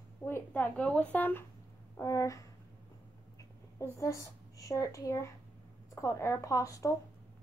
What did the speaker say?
That go with them is this shirt here. It's called Aeropostale.